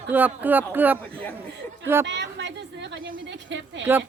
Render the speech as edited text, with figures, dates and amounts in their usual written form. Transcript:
เกือบเกือบเกือบ เกือบ แต้มไว้ซื้อๆเขายังไม่ได้เคฟแผล เกือบ